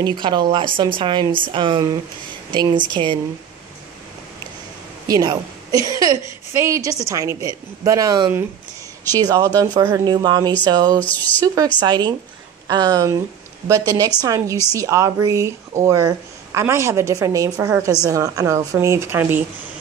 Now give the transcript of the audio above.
When you cuddle a lot, sometimes things can, you know, fade just a tiny bit. But she's all done for her new mommy, so super exciting. But the next time you see Aubree, or I might have a different name for her, because I don't know, for me it kind of be